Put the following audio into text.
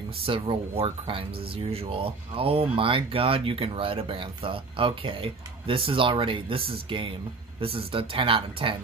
Several war crimes as usual. Oh my god, you can ride a bantha. Okay, this is game. This is a 10 out of 10.